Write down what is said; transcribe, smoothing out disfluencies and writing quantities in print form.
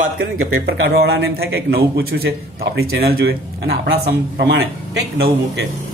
વાત કરીએ કે પેપર કાઢવાવાળાને એમ થાય કે કંઈક નવું પૂછ્યું છે, તો આપણી ચેનલ જોઈએ અને આપણા પ્રમાણે કંઈક નવું મૂકે.